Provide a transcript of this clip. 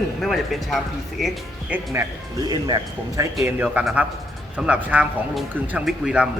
ไม่ว่าจะเป็นชาม PCX XMAX หรือ NMAX ผมใช้เกณฑ์เดียวกันนะครับสำหรับชามของโรงกลึงช่างบิ๊กบุรีรัมย์